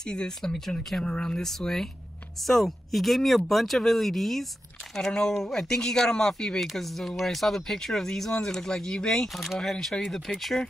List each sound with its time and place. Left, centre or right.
0.0 s speech: centre
6.7 s speech: centre
9.3 s speech: centre